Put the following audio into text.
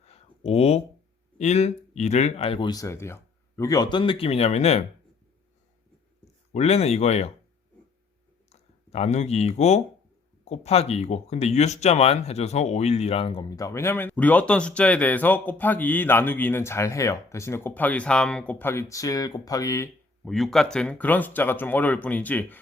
5, 1, 2를 알고 있어야 돼요. 이게 어떤 느낌이냐면은 원래는 이거예요. 나누기이고 곱하기이고, 근데 유효 숫자만 해줘서 5, 1, 2라는 겁니다. 왜냐면 우리가 어떤 숫자에 대해서 곱하기 2, 나누기 2는 잘 해요. 대신에 곱하기 3, 곱하기 7, 곱하기 6 같은 그런 숫자가 좀 어려울 뿐이지.